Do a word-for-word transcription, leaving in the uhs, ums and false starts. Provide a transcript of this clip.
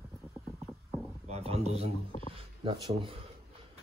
By vandals and natural.